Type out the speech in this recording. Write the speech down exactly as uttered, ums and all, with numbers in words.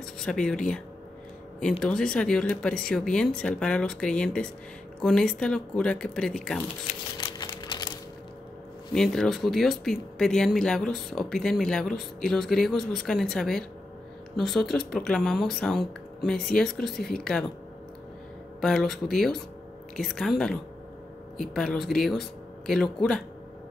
Su sabiduría. Entonces a Dios le pareció bien salvar a los creyentes con esta locura que predicamos. Mientras los judíos pedían milagros o piden milagros y los griegos buscan el saber, nosotros proclamamos a un Mesías crucificado. Para los judíos, qué escándalo, y para los griegos, qué locura.